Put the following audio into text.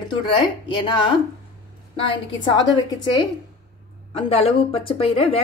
எடுத்துடுறேன். ஏன்னா நான் இன்னைக்கு சாதம் வைக்கச்சே அந்த அளவு பச்சை பயிரை.